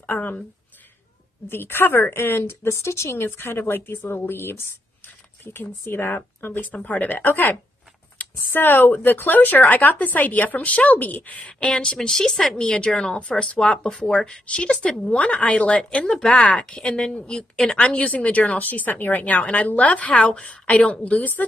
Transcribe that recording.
the cover, and the stitching is kind of like these little leaves. If you can see that, at least I'm part of it. Okay. So the closure, I got this idea from Shelby, and when she sent me a journal for a swap before, she just did one eyelet in the back, and then and I'm using the journal she sent me right now, and I love how I don't lose the